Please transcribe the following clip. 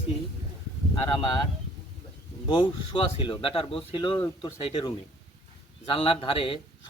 আর আমার বউ শোয়া ছিল, বেটার বউ ছিল উত্তর সাইডের রুমে, জানলার ধারে।